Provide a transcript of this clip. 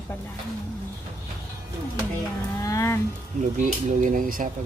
Pala. Ayan. Lugi, lugi ng isa pag.